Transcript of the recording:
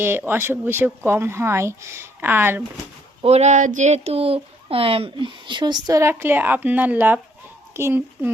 অসুখ বিসুখ কম হয়। আর ওরা যেহেতু সুস্থ রাখলে আপনার লাভ।